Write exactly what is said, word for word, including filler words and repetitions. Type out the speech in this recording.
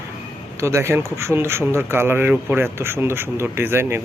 তো দেখেন, খুব সুন্দর সুন্দর কালারের উপরে এত সুন্দর সুন্দর ডিজাইন।